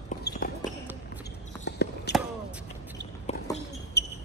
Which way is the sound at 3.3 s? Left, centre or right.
Left.